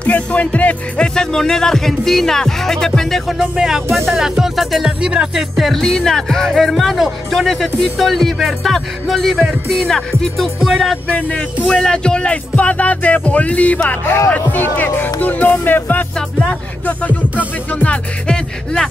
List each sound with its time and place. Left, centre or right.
0.0 s music: left; by 2.9 s centre
3.3 s music: centre
4.1 s speech: centre
5.0 s music: centre
5.6 s speech: centre
11.1 s music: left
11.6 s music: centre; by 16.1 s left
16.2 s music: centre
16.8 s music: left
17.8 s music: centre